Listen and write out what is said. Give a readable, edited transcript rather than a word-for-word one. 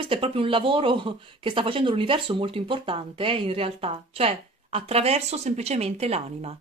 Questo è proprio un lavoro che sta facendo l'universo molto importante, in realtà, cioè attraverso semplicemente l'anima.